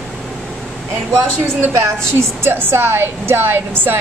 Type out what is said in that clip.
And while she was in the bath, she died of cyanide.